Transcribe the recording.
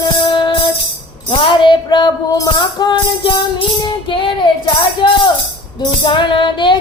હારે પ્રભુ માખણ જમીને ઘેરે જાજો, દુધાણા દે.